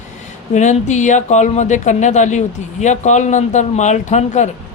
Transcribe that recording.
विनंती या कॉलमध्ये करण्यात आली होती. या कॉलनंतर मालठणकर.